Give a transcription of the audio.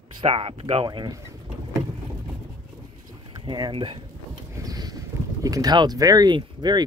stopped going. And you can tell it's very, very